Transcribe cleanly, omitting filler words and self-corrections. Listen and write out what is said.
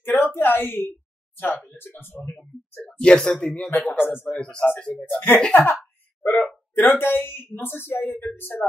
Creo que ahí, o sea, que él se cansó, lógicamente. Se cansó. Y el sentimiento con Calvin Pérez, exacto, sí me cansé. Pero creo que ahí, no sé si ahí es que él dice la,